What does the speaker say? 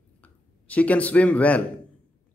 She can swim well.